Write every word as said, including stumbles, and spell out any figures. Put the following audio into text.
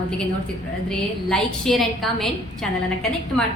ಮೊದಲಿಗೆ ನೋಡ್ತಿದ್ರೆ like, share and comment, ಚಾನಲನ್ನು ಕನೆಕ್ಟ್.